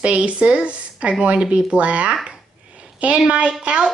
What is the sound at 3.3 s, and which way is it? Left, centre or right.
Speech, right.